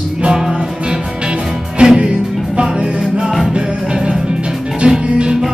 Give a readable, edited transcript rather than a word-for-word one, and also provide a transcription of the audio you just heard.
Mine. Giving body.